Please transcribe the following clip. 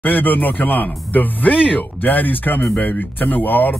Fayetteville, North Carolina. The Ville. Daddy's coming, baby. Tell me where all the